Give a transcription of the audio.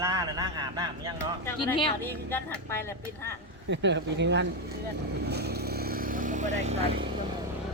ลาแล้วนางอาบน้ำยังเนาะ เจ้าก็ได้ข่าวดีคือกันหักไปแหละปิดห้าง ปีเฮือน เพื่อน ก็บ่ได้ข่าวดีก็หมู่